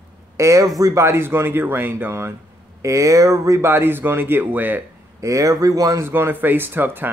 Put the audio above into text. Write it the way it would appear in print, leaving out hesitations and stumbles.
Everybody's going to get rained on. Everybody's going to get wet. Everyone's going to face tough times.